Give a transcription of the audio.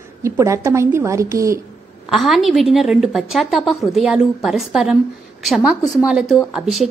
ఇప్పుడు అర్థమైంది వారికి. అహాన్ని విడిన రెండు పశ్చాత్తాప హృదయాలు పరస్పరం క్షమాకుసుమాలతో.